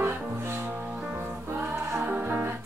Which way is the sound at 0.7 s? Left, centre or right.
Centre.